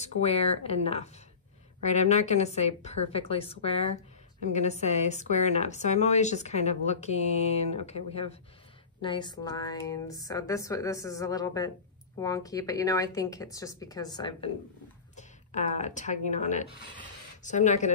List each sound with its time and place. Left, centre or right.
0.0 s a woman's voice: left